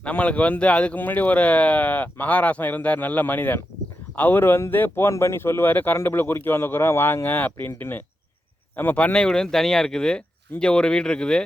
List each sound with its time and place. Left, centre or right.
0.0 s speech: centre